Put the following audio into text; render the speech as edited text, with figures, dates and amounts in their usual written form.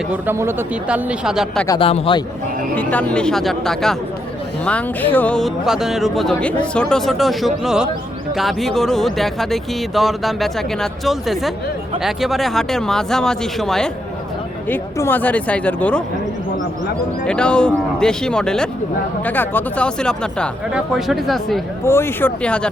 গরুটা মূলত 43,000 টাকা দাম হয়, 43,000 টাকা। মাংস উৎপাদনের উপযোগী ছোট ছোট শুকনো গাভী গরু দেখা দেখি দরদাম বেচা কেনা চলতেছে একেবারে হাটের মাঝামাঝি সময়ে। একটু মাঝারি সাইজের গরু, এটাও দেশি মডেলের। কাকা কত চাওয়া ছিল আপনারটা? এটা 65 যাচ্ছে। 65,000।